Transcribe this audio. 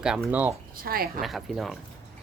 กรรมนอก ใช่ค่ะ นะครับพี่น้อง